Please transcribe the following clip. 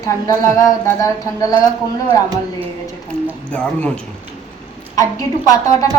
ঠান্ডা লাগা, দাদার ঠান্ডা লাগা কমলো আর আমার লেগে গেছে ঠান্ডা। দারুণ হয়েছে। আজকে একটু পাতা বাটাটা।